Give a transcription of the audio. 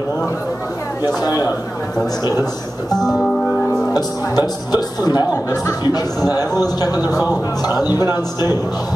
Now? Yes, I am. That's the now. That's the future. Now everyone's checking their phones, even on stage.